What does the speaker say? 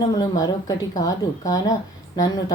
మరొక్కటి కాదు. కాన నన్ను.